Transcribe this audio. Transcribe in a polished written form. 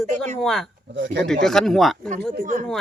ตึกแต่คันฮั้ว บ่ตึกแต่คันฮั้ว บ่ตึกคันฮั้ว